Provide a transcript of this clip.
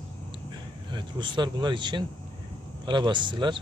Evet, Ruslar bunlar için para bastılar.